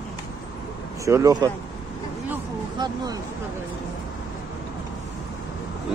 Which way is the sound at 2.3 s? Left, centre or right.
Centre.